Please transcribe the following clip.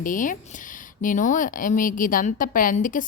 నేను మీకు ఇదంతా అందుకే.